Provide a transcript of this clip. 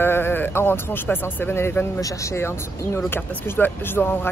En rentrant, je passe en 7-Eleven me chercher une holocarte parce que je dois en